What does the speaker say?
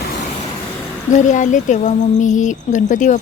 घरी आले तेव्हा मम्मी ही गणपती.